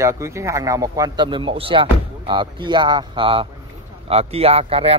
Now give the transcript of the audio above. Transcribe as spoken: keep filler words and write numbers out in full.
Quý khách hàng nào mà quan tâm đến mẫu xe à, Kia à, à, Kia Carens.